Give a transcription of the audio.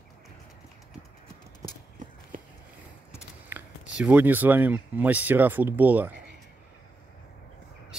Сегодня с вами мастера футбола.